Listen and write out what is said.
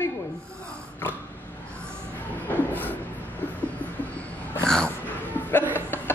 Big one.